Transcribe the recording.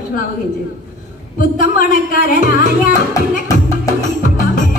വഷളാവുകയും ചെയ്തു. പുത്തൻ പണക്കാരനായ പിന്നെ.